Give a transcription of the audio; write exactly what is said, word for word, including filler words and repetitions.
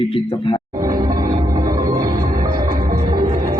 พิพิธภัณฑ์